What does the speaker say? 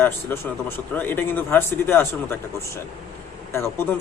আসছিল 0তম সূত্র। এটা কিন্তু ভার্সিটিতে আসার মতো একটা কোশ্চেন। দেখো, প্রথম।